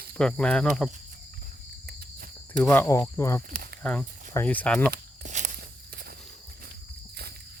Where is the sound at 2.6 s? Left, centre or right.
Centre.